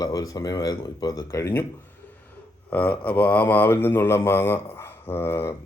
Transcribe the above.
ഒരു സമയമായിരുന്നു. ഇപ്പോൾ അത് കഴിഞ്ഞു. അപ്പോൾ ആ മാവിൽ നിന്നുള്ള മാങ്ങ.